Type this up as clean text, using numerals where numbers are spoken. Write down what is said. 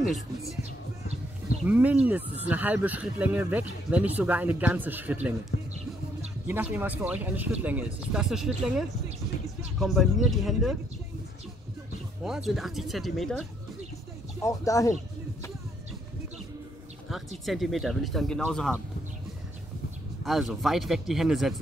Mindestens eine halbe Schrittlänge weg, wenn nicht sogar eine ganze Schrittlänge. Je nachdem, was für euch eine Schrittlänge ist. Ist das eine Schrittlänge? Kommen bei mir die Hände, ja, sind 80 cm, auch dahin. 80 cm will ich dann genauso haben. Also weit weg die Hände setzen.